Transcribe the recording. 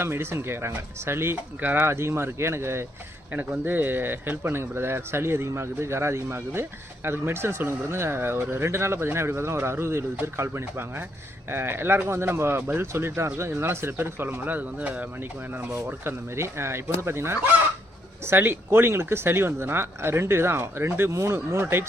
Medicine கேட்குறாங்க. சளி கரா அதிகமாக இருக்குது, எனக்கு வந்து ஹெல்ப் பண்ணுங்கள் பிரதர், சளி அதிகமாகுது, கரா அதிகமாகுது, அதுக்கு மெடிசன் சொல்லுங்கள் பிரதர். ஒரு 2 நாளில் பார்த்தீங்கன்னா எப்படி பார்த்தீங்கன்னா ஒரு 60-70 பேர் கால் பண்ணியிருப்பாங்க. எல்லாருக்கும் வந்து நம்ம பதில் சொல்லிட்டு தான் இருக்கோம். இருந்தாலும் சில பேருக்கு சொல்ல முடியல, அதுக்கு வந்து மன்னிக்கும், ஏன்னா நம்ம ஒர்க் அந்த மாதிரி. இப்போ வந்து பார்த்திங்கன்னா சளி, கோழிங்களுக்கு சளி வந்ததுன்னா ரெண்டு விதம் ஆகும். ரெண்டு மூணு டைப்.